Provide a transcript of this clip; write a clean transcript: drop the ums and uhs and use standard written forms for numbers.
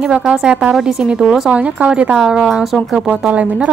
Ini bakal saya taruh di sini dulu, soalnya kalau ditaruh langsung ke botol Le Minerale